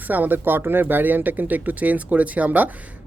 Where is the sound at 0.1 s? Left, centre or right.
Right.